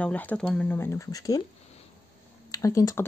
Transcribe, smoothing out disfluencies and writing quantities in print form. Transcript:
ولا حتى طول منه ما عندهمش مشكل، ولكن تقدروا.